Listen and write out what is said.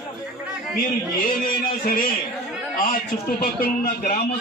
మీరు ఏదైనా సరే ఆ చుట్టుపక్కల ఉన్న గ్రామ.